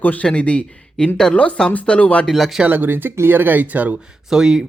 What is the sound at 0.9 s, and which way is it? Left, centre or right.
Speech, centre.